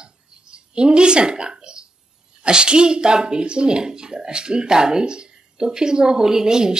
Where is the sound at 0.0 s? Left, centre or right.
Right.